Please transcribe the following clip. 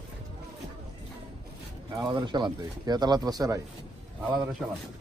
A la derecha adelante. Quédate la trasera ahí. A la derecha adelante.